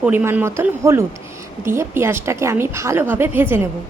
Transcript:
পরিমাণ মতন হলুদ দিয়ে পেঁয়াজটাকে আমি ভালোভাবে ভেজে নেব।